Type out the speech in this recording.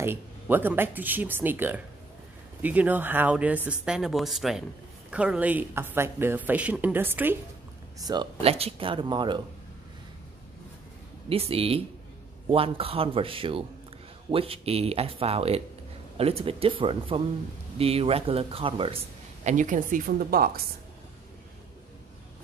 Hi, welcome back to Cheem Sneaker. Do you know how the sustainable trend currently affect the fashion industry? So let's check out the model. This is one Converse shoe, which I found it a little bit different from the regular Converse, and you can see from the box.